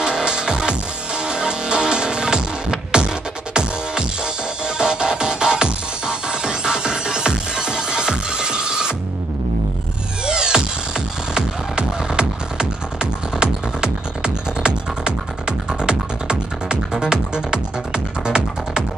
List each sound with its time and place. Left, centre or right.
0.0 s music: right
10.2 s music: right